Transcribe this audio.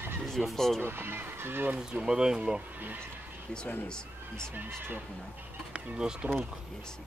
This is your father. Stroke now. This one is your mother-in-law. Yes. This one is from stroke now. It's a stroke. Yes.